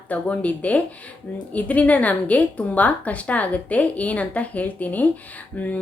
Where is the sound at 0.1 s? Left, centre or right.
Left.